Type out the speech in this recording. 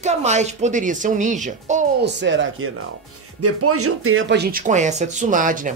Mais poderia ser um ninja. Ou será que não? Depois de um tempo a gente conhece a Tsunade, né?